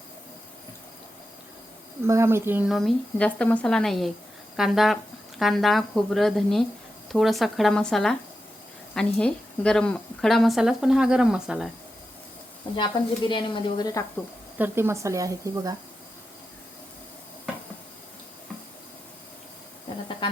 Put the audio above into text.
बघा मैत्रिणींनो, मी जास्त मसाला नाही आहे. कांदा, खोबरं, धने, थोडासा खडा मसाला आणि हे गरम खडा मसालाच, पण हा गरम मसाला आहे. म्हणजे आपण जे बिर्याणीमध्ये वगैरे टाकतो तर ते मसाले आहेत हे बघा. तर आता कांदा.